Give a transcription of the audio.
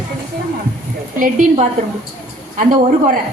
லெட்டின் bathroom அந்த ஒரு குறை.